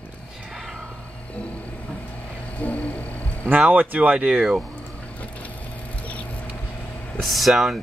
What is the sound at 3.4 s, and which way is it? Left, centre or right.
Speech, right.